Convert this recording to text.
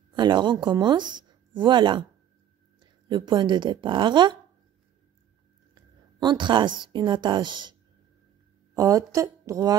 Alors on commence. Voilà le point de départ. On trace une attache haute, droite.